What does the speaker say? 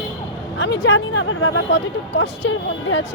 আমি জানি না আমার বাবা কতটুকু কষ্টের মধ্যে আছে।